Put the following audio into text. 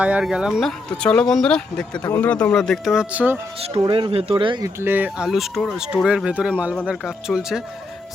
আর গেলাম না। তো চলো বন্ধুরা, দেখতে থাকো। বন্ধুরা, তোমরা দেখতে পাচ্ছ স্টোরের ভেতরে ইটলে আলু স্টোরের ভেতরে মাল বাঁধার কাজ চলছে।